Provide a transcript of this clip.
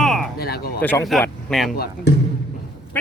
ได้หลายก็บอก ได้สองขวดแมน ขวด